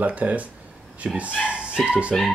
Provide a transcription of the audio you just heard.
Blood test should be 6 to 7.